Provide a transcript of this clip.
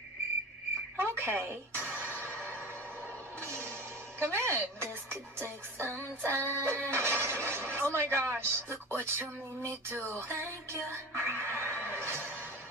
Okay. Come in. This could take some time. Oh my gosh. Look what you made me do. Thank you.